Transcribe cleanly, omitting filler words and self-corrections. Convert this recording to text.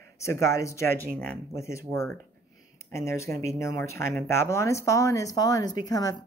So God is judging them with his word. And there's going to be no more time. And Babylon is fallen, is fallen, has become a